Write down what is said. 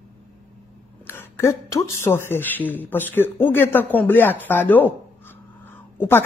Ke tout sa w fè cheri, paske ou gentan konble ak fado. Ou pa.